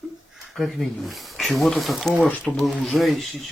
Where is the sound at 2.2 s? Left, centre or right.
Centre.